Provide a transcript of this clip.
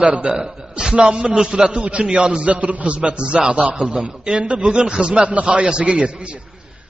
Islomni nusrati uchun yoningizda turib xizmatingizni ado qildim. Endi bugun xizmat nihoyasiga yetdi.